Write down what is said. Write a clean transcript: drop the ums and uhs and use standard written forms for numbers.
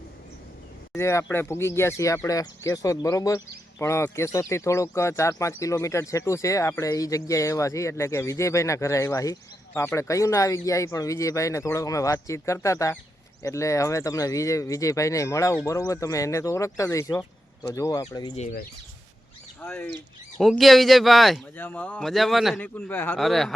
જે આપણે પૂગી ગયા છીએ આપણે કેશોદ, બરોબર? પણ કેશોદથી થોડુંક 4-5 કિલોમીટર છેટું છે. આપણે એ જગ્યાએ આવ્યા છીએ, એટલે કે વિજયભાઈના ઘરે આવ્યા છીએ. તો આપણે કયું ના આવી ગયા, પણ વિજયભાઈને થોડોક અમે વાતચીત કરતા હતા, એટલે હવે તમને વિજયભાઈને મળાવું, બરોબર? તમે એને તો ઓળખતા જ હશો. તો જુઓ આપણે વિજયભાઈ. હું કે વિજયભાઈ? મજામાં? મજામાં ને? નિકુંજભાઈ. અરે.